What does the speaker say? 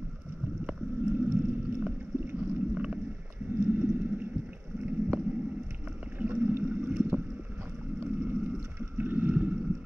(no speech)